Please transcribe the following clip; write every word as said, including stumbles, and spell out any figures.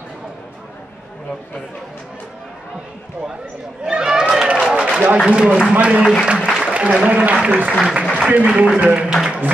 Ja, Judo Smiley in der neunundachtzigsten Spielminute.